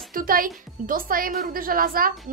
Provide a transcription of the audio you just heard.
Tutaj dostajemy rudy żelaza.